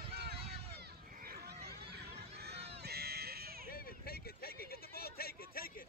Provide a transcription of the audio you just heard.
David, take it, take it. Get the ball, take it, take it.